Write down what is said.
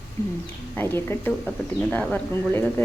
അരിയൊക്കെ ഇട്ടു. അപ്പത്തിന് ഇതാ വർക്കും കുളിയൊക്കെ.